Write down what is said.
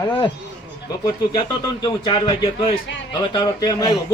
બપોર તું કહેતો હતો ને કે હું 4 વાગે કહીશ, હવે તારો ટેમ આવ્યો.